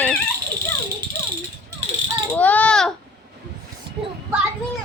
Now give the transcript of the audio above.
ও।